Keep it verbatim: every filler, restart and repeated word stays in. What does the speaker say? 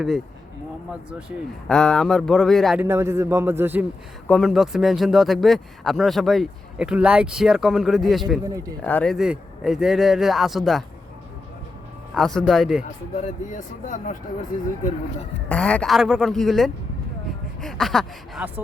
মোহাম্মদ জসিম। আহ, আমার বড় ভাইয়ের আইডির নাম হচ্ছে মোহাম্মদ জসিম। কমেন্ট বক্সে মেনশন দেওয়া থাকবে, আপনারা সবাই একটু like share comment করে দিয়ে আসবেন। আর এই যে এই যে এটা এটা আসুদা, আসুদা এই। আসুদারে দিয়ে সুদা নষ্ট করছি জুইতের বুদা। হ্যাঁ, আরেকবার কোন কি করলেন?।